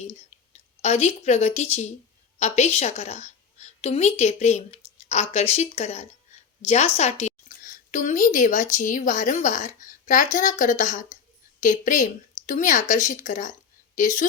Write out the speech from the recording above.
अधिक प्रगतीची अपेक्षा करा. तुम्ही ते प्रेम आकर्षित कराल ज्यासाठी तुम्ही देवाची वारंवार प्रार्थना करत आहात. ते प्रेम तुम्ही आकर्षित कराल. ते.